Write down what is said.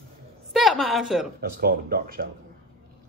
Stay out my eyeshadow. That's called a dark shadow.